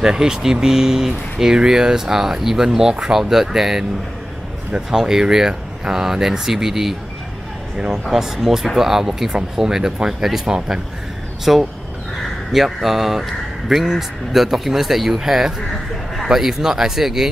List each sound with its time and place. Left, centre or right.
0.0 s speech: centre
8.1 s speech: centre